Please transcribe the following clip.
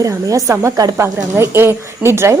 ராமையா செம்ம கடுப்பாக்குறாங்க. ஏ நீ டிரைவர்.